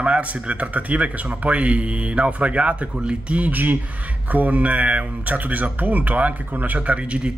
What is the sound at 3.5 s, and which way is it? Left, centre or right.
Speech, right.